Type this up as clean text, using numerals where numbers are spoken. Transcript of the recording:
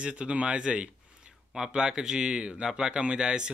E tudo mais aí. Uma placa da placa-mãe da.